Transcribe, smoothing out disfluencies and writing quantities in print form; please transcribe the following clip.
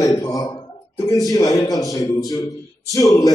Nei pha tukin zingah hian kan sawi duh chu chung.